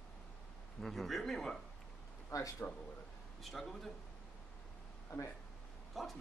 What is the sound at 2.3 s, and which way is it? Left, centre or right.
Speech, left.